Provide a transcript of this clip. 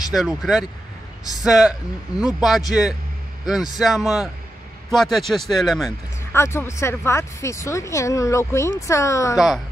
Niște lucrări să nu bage în seamă toate aceste elemente. Ați observat fisuri în locuință? Da.